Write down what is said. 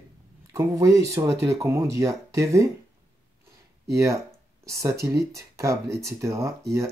Comme vous voyez sur la télécommande, il y a TV, il y a satellite, câble, etc. Il y a